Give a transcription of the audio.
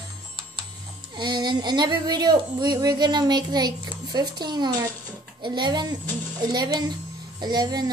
And in every video we're gonna make like 15 or 11, 11, 11.